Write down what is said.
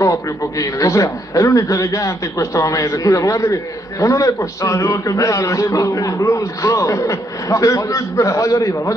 Copri un pochino, che è l'unico elegante in questo momento. Scusa, guarda qui, ma non è possibile. No, devo cambiare. Sembra un blues brother. No, voglio arrivare.